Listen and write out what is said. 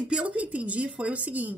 E pelo que eu entendi, foi o seguinte.